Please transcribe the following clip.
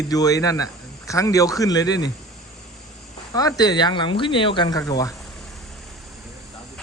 อยู่ไอ้นั่นอะครั้งเดียวขึ้นเลยด้วยนี่ อ๋อเตะยางหลังมันขึ้นเดียวกันครับวะ